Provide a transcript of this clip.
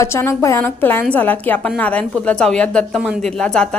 अचानक भयानक प्लॅन झाला की आपण नारायणपूरला जाऊयात दत्त मंदिरला. जाताना.